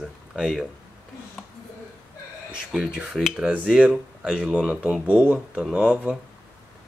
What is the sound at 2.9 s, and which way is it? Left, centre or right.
Speech, centre.